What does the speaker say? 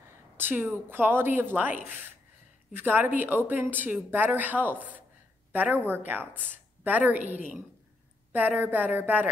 to quality of life. You've got to be open to better health, better workouts, better eating, better, better, better.